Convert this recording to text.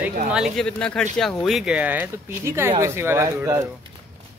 लेकिन मालिक जब इतना खर्चा हो ही गया है तो पीजी का एसी वाला ढूंढ रहे हो?